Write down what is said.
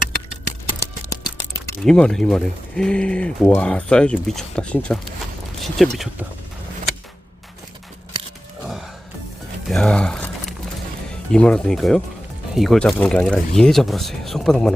이만해, 이만해. 와, 사이즈 미쳤다, 진짜. 진짜 미쳤다. 야, 이만하다니까요? 이걸 잡은 게 아니라 얘 잡으렀어요. 손바닥만.